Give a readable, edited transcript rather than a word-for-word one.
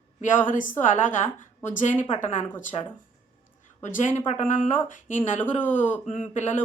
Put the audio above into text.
వ్యవహరిస్తూ అలాగా ఉజ్జయిని పట్టణానికి వచ్చాడు. ఉజ్జయిని పట్టణంలో ఈ నలుగురు పిల్లలు.